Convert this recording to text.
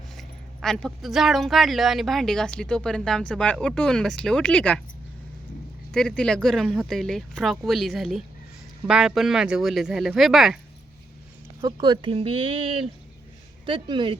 आणि फक्त झाडून काढलं आणि भांडी घासली, तोपर्यंत आमचं बाळ उठून बसलं. उठली का? तरी तिला गरम होतंय लय. फ्रॉक वली झाली, बाळ पण माझं वलं झालं. होय बाळ? हो, कोथिंबीर तत्मिळ.